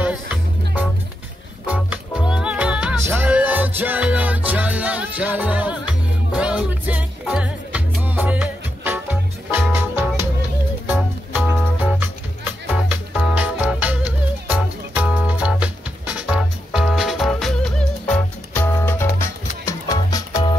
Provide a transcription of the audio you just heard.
Jah love, Jah love, Jah love, Jah love, protect us.